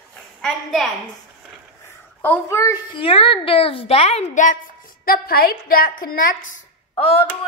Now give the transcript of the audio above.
And then over here, there's that, and that's the pipe that connects all the way.